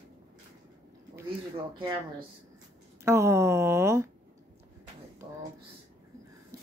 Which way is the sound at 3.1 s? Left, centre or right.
Centre.